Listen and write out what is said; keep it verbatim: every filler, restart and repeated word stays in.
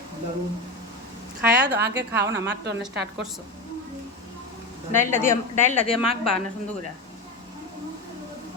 খায়া তো আগে খাও না, মাত্র স্টার্ট করছো। ডাইলটা দিয়ে ডাইলটা দিয়ে মাখবা না সুন্দর করে।